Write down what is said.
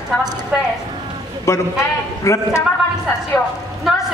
Chama Fest. Bueno, Chama organización. Non.